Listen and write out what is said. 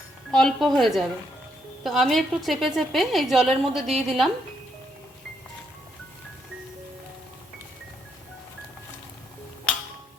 অল্প হয়ে যাবে। তো আমি একটু চেপে চেপে এই জলের মধ্যে দিয়ে দিলাম।